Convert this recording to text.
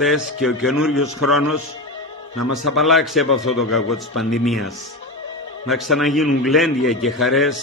Και ο καινούριος χρόνος να μας απαλλάξει από αυτό το κακό της πανδημίας. Να ξαναγίνουν γλέντια και χαρές.